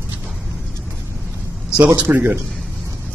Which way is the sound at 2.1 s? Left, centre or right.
Right.